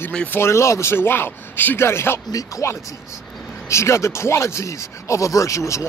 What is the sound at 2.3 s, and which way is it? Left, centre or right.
Speech, left.